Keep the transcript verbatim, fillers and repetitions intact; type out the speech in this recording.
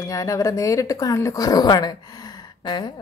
ഞാൻ അവരെ നേരിട്ട് കാണൽ കുറവാണ്.